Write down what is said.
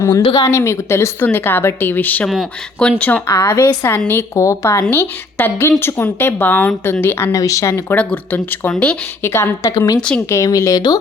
ముందుగానే మీకు తెలుస్తుంది కాబట్టి ఈ విషయము కొంచెం ఆవేశాన్ని, కోపాన్ని తగ్గించుకుంటే బాగుంటుంది అన్న విషయాన్ని కూడా గుర్తుంచుకోండి. ఇక అంతకు మించి ఇంకేమీ లేదు.